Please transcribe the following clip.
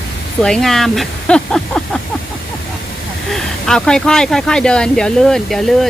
สวยงาม เอาค่อยๆค่อยๆเดิน เดี๋ยวลื่น เดี๋ยวลื่น